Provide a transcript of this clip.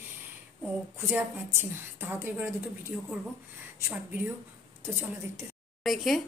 ও খুঁজে আর পাচ্ছি না। তাড়াতাড়ি করে দুটো ভিডিও করব, শর্ট ভিডিও। তো চলো দেখতে রেখে।